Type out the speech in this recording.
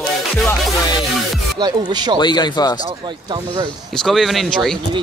2 out of 3. Like all the shops. Where are you going first? Out, like down the road. He's got a bit of an injury.